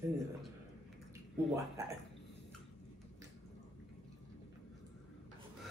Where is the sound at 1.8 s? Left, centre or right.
Centre.